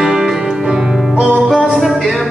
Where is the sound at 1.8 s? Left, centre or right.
Centre.